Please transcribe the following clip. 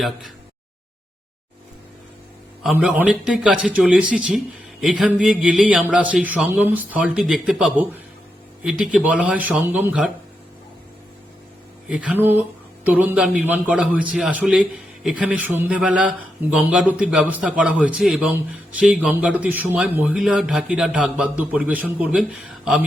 যাক। আমরা অনেকটাই কাছে চলে এসেছি। এখান দিয়ে গেলেই আমরা সেই সঙ্গম স্থলটি দেখতে পাবো। এটিকে বলা হয় সঙ্গম ঘাট। এখানেও তোরণদ্বার নির্মাণ করা হয়েছে। আসলে এখানে সন্ধেবেলা গঙ্গারতির ব্যবস্থা করা হয়েছে এবং সেই গঙ্গারতির সময় মহিলা ঢাকিরা ঢাকবাদ্য পরিবেশন করবেন। আমি